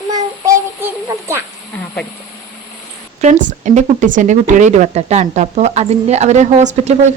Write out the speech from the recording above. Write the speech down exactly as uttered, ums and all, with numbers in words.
ആ, പഠിക്കാം. ഫ്രണ്ട്സ്, എന്റെ കുട്ടിച്ചന്റെ കുട്ടിയുടെ ഇരുപത്തെട്ടാണ് കേട്ടോ. അപ്പോൾ അതിന്റെ അവർ ഹോസ്പിറ്റലിൽ പോയി.